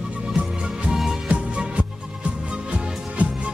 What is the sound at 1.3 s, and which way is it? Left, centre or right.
Music, right.